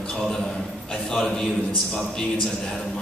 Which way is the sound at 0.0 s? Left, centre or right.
Centre.